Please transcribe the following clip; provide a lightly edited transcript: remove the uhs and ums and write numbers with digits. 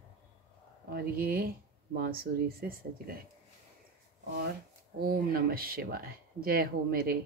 और ये बांसुरी से सज गए। और ओम नमः शिवाय, जय हो मेरे।